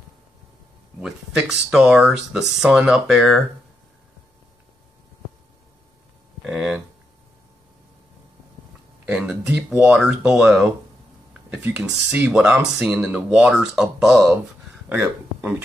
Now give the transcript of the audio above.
With fixed stars, the sun up there, and the deep waters below. If you can see what I'm seeing in the waters above. Okay, let me.